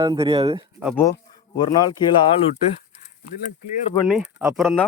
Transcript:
தெரியாது. அப்போது ஒரு நாள் கீழே ஆள் விட்டு இதெல்லாம் கிளியர் பண்ணி அப்புறம்தான்.